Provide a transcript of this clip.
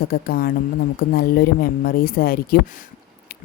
ഒക്കെ കാണുമ്പോൾ നമുക്ക് നല്ലൊരു മെമ്മറീസ് ആയിരിക്കും.